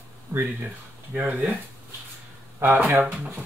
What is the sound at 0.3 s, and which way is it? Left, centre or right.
Speech, right.